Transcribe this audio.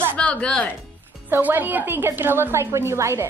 Smell good. So what do you think it's going to look like when you light it?